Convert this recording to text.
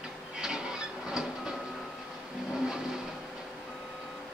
(no speech)